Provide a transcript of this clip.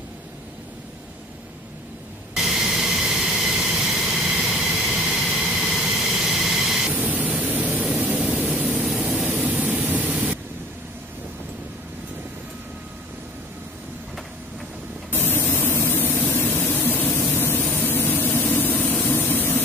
(no speech)